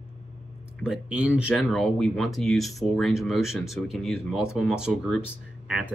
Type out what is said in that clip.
But in general, we want to use full range of motion so we can use multiple muscle groups at the